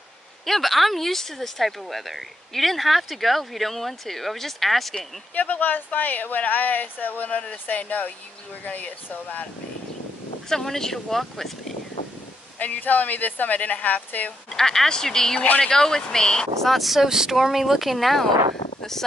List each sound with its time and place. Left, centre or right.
0.5 s speech: centre
5.3 s a woman's voice: left
10.5 s speech: centre
12.5 s a woman's voice: left
14.5 s speech: centre
16.6 s speech: centre
18.8 s a sound: centre